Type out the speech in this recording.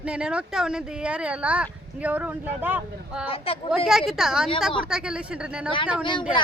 నేను ఒకటే ఉన్నింది ఈ ఏరియాలో, ఇంకెవరు ఉండలేదా? ఒకే అంతా గుర్తాకెళ్ళేసిండ్రు. నేను ఒకటే ఉండింది.